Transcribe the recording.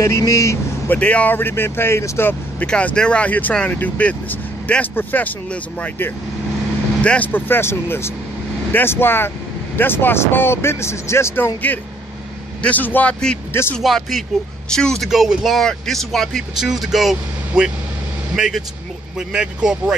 That he need, but they already been paid and stuff because they're out here trying to do business. That's professionalism right there. That's professionalism. That's why small businesses just don't get it. This is why people choose to go with large. This is why people choose to go with mega corporations.